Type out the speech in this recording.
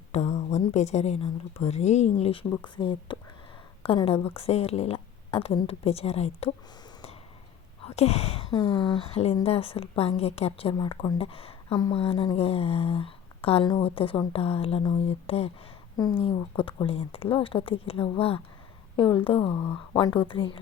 ಒಂದು ಬೇಜಾರು ಏನಂದರೆ ಬರೀ ಇಂಗ್ಲೀಷ್ ಬುಕ್ಸೇ ಇತ್ತು, ಕನ್ನಡ ಬುಕ್ಸೇ ಇರಲಿಲ್ಲ. ಅದೊಂದು ಬೇಜಾರಾಯಿತು. ಓಕೆ, ಅಲ್ಲಿಂದ ಸ್ವಲ್ಪ ಹಂಗೆ ಕ್ಯಾಪ್ಚರ್ ಮಾಡಿಕೊಂಡೆ. ಅಮ್ಮ ನನಗೆ ಕಾಲು ನೋವುತ್ತೆ, ಸೊಂಟ ಎಲ್ಲ ನೋಯುತ್ತೆ, ನೀವು ಕೂತ್ಕೊಳ್ಳಿ ಅಂತಿದ್ಲು. ಅಷ್ಟೊತ್ತಿಗೆ ಲವ್ವ ಇವಳ್ದು 1 2 3.